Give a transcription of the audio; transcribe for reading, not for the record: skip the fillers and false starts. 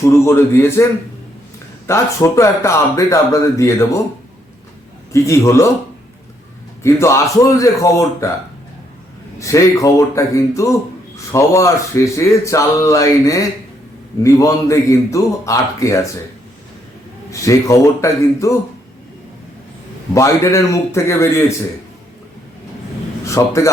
শুরু করে দিয়েছেন। তার ছোট একটা আপডেট আপনাদের দিয়ে দেবো কি কি হলো। কিন্তু আসল যে খবরটা, সেই খবরটা কিন্তু সবার শেষে 4 লাইনে নিবন্ধে কিন্তু আটকে আছে। সেই খবরটা কিন্তু বাইডেনের মুখ থেকে বেরিয়েছে। সব থেকে।